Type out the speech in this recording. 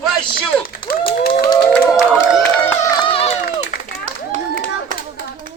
Ващук.